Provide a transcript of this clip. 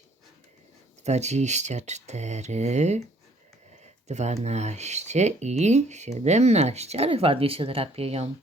24, 12 i 17. Ale ładnie się drapieją.